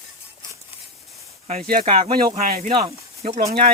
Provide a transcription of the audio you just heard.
ให้เสียกากมายกให้พี่น้อง ยกลองใหญ่